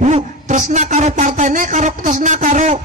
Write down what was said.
Bu, tresna karo partainya karo tresna karo.